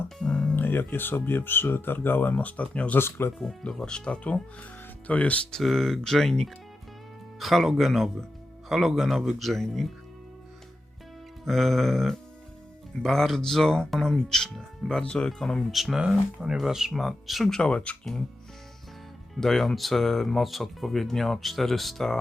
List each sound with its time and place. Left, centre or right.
0.2 s music: left
0.5 s speech: left
3.0 s speech: left
3.6 s speech: centre; by 5.4 s left
5.5 s speech: centre
11.4 s speech: centre
15.3 s speech: centre
17.5 s speech: centre
19.4 s speech: centre